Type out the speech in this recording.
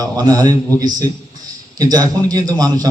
অনাহারে ভুগেছে, কিন্তু এখন কিন্তু মানুষ।